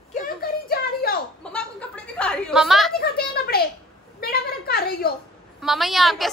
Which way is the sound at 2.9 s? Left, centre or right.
Left.